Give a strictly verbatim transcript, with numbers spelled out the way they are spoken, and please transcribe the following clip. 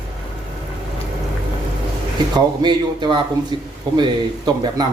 พริกเผาก็มีอยู่แต่ว่าผมสิผมไปต้มแบบน้ำ